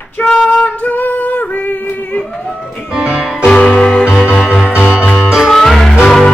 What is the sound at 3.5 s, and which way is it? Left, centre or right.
Music, centre.